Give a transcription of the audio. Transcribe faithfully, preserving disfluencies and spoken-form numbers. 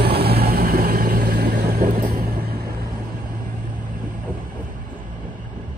(no speech)